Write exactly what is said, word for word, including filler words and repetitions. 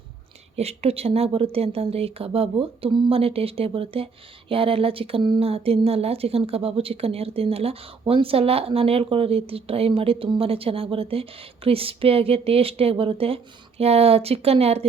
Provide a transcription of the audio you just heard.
ಎಷ್ಟು ಚೆನ್ನಾಗಿ ಬರುತ್ತೆ ಅಂತಂದರೆ ಈ ಕಬಾಬು ತುಂಬಾ ಟೇಸ್ಟಿಯಾಗಿ ಬರುತ್ತೆ. ಯಾರೆಲ್ಲ ಚಿಕನ್ನ ತಿನ್ನಲ್ಲ, ಚಿಕನ್ ಕಬಾಬು ಚಿಕನ್ ಯಾರು ತಿನ್ನಲ್ಲ, ಒಂದು ಸಲ ನಾನು ಹೇಳ್ಕೊಡೋ ರೀತಿ ಟ್ರೈ ಮಾಡಿ ತುಂಬಾ ಚೆನ್ನಾಗಿ ಬರುತ್ತೆ. ಕ್ರಿಸ್ಪಿಯಾಗಿ ಟೇಸ್ಟಿಯಾಗಿ ಬರುತ್ತೆ. ಯಾ ಚಿಕನ್ ಯಾರು.